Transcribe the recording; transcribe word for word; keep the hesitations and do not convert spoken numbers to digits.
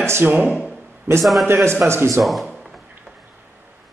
Action, mais ça m'intéresse pas ce qui sort.